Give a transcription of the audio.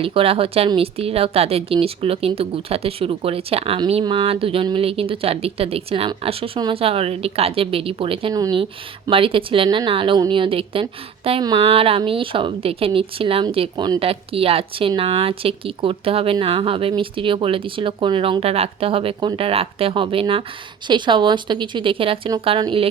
করা হচ্ছে আর মিস্ত্রিরাও তাদের জিনিসগুলো কিন্তু গুছাতে শুরু করেছে। আমি মা দুজন মিলেই কিন্তু চারদিকটা দেখছিলাম। আর শ্বশুরমশাই অলরেডি কাজে বেরিয়ে পড়েছেন, উনি বাড়িতে ছিলেন না, নাহলে উনিও দেখতেন। তাই মা আর আমি সব দেখে নিচ্ছিলাম যে কোনটা কী আছে না আছে, কি করতে হবে না হবে। মিস্ত্রিও বলে দিয়েছিলো কোন রঙটা রাখতে হবে কোনটা রাখতে হবে না, সেই সমস্ত কিছু দেখে রাখছিলাম। কারণ।